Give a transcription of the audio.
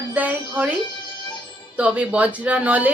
দেয় ঘরে, তবে বজ্রানলে।